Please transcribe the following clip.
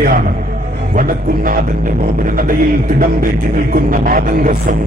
വടക്കുന്നാഥന്റെ ഗോപുരനടയിൽ തിടമ്പേറ്റി നിൽക്കുന്ന മാതംഗ.